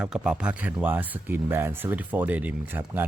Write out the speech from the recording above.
ครับกระเป๋าผ้า canvas สกรีนแบรนด์74 Denim ครับงาน